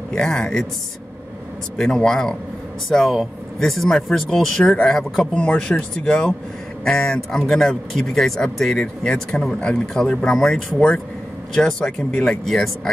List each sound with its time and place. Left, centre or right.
0.1 s speech: centre
1.8 s speech: centre
5.3 s speech: centre
8.8 s speech: centre
11.8 s speech: left
12.3 s speech: centre